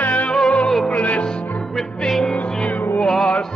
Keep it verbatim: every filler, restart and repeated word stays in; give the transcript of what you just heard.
Oh, bliss with things you are.